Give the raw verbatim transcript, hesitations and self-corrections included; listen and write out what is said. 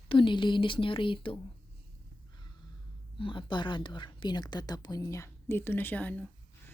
Ito, nilinis niya rito. Mga aparador, pinagtatapon niya. Dito na siya ano.